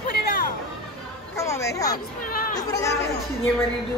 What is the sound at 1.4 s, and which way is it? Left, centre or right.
Speech, centre.